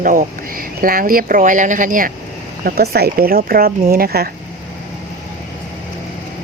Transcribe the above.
ออกล้างเรียบร้อยแล้วนะคะเนี่ยเราก็ใส่ไปรอบๆนี้นะคะ